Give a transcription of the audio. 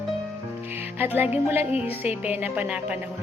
At lagi mo lang iisipin na panapanahon.